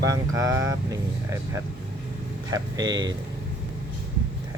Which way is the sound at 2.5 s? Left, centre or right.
Centre.